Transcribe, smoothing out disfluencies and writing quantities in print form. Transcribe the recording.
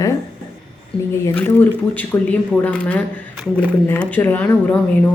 நீங்கள் எந்த ஒரு பூச்சிக்கொல்லியும் போடாமல் உங்களுக்கு நேச்சுரலான உரம் வேணும்.